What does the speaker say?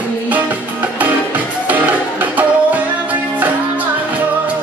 Oh, every time I close.